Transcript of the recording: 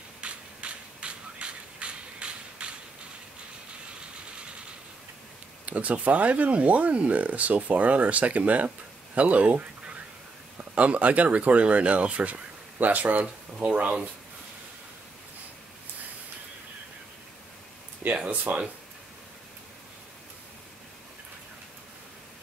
That's a 5-1 so far on our second map. Hello. I got a recording right now for last round, a whole round. Yeah, that's fine.